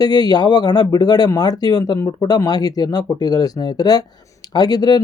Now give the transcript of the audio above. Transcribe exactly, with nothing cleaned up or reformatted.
ಯಾವಾಗ ಹಣ ಬಿಡುಗಡೆ ಮಾಡ್ತೀವಿ ಅಂತ ಅಂದ್ಬಿಟ್ಟು ಕೂಡ ಮಾಹಿತಿಯನ್ನು ಕೊಟ್ಟಿದ್ದಾರೆ ಸ್ನೇಹಿತರೆ. ಹಾಗಿದ್ರೆ.